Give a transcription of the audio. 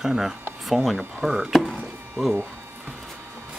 Kind of falling apart. Whoa.